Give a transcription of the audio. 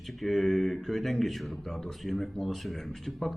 Köyden geçiyorduk, daha doğrusu yemek molası vermiştik. Bak.